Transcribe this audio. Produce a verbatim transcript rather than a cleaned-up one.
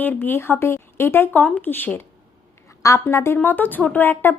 বিয়ে হবে, এটাই কম কিসের? আপনাদের মতো ছোট একটা।